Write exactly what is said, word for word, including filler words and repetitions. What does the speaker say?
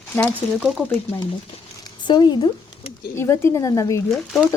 Natural cocopeat ಮಾಡೋದಕ್ಕೆ. So ಇದು ಇವತ್ತಿನ ನನ್ನ ವಿಡಿಯೋ ತೋಟ.